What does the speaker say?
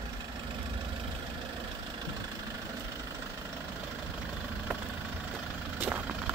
(no speech)